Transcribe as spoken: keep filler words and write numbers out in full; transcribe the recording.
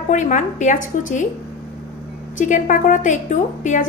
পরিমাণ পেঁয়াজ কুচি। চিকেন পাকোড়াতে একটু পেঁয়াজ।